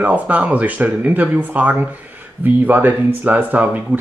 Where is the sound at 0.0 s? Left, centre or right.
Right.